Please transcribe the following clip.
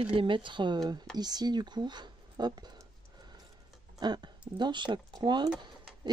De les mettre ici du coup, hop, un dans chaque coin.